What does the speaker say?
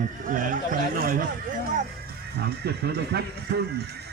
แรงไปหน่อยครับ37เลยครับทุ่ม